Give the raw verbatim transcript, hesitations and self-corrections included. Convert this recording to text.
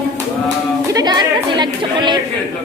Gitagaan pa sila chocolate.